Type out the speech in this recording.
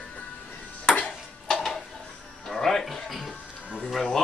All right, moving right along.